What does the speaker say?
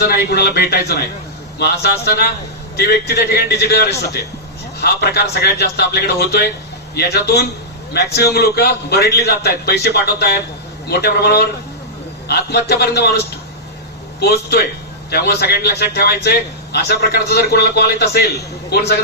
नाही, कुणाला भेटायचं नाही. मग असं असताना ती व्यक्ती त्या ठिकाणी डिजिटल अरेस्ट होते. हा प्रकार सगळ्यात जास्त आपल्याकडे होतोय. याच्यातून मॅक्सिमम लोक भरडली जात आहेत, पैसे पाठवत आहेत, मोठ्या प्रमाणावर आत्महत्यापर्यंत माणूस पोहोचतोय. त्यामुळे सगळ्यांनी लक्षात ठेवायचंय, अशा प्रकारचा जर कोणाला कॉल येत असेल, कोण सांगत.